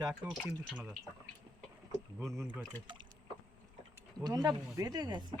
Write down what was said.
ডাকেও কিন্তু শোনা যাচ্ছে, গুনগুন করছে। দোনটা বেঁধে গেছে।